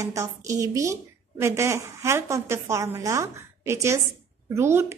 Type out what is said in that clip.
Length of AB with the help of the formula, which is root